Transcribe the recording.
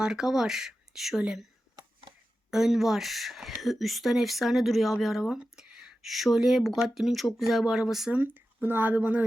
Arka var. Şöyle. Ön var. Üstten efsane duruyor abi araba. Şöyle Bugatti'nin çok güzel bir arabası. Bunu abi bana